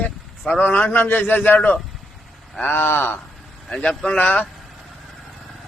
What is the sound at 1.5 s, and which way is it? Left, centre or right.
A man's voice, left.